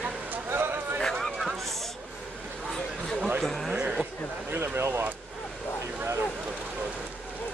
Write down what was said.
What the hell? Look at their mailbox. Even that opens up and closes.